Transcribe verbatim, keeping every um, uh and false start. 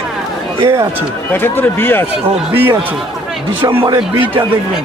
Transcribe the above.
এ আছে। পঁচাত্তরে বি আছে। ও, বি আছে। ডিসেম্বরে বিটা দেখবেন।